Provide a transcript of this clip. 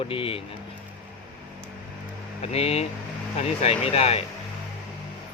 ดีนะ อันนี้ใส่ไม่ได้